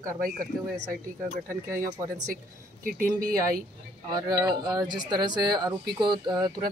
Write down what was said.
कार्रवाई करते हुए एसआईटी का गठन किया। यहाँ फॉरेंसिक की टीम भी आई और जिस तरह से आरोपी को तुरंत।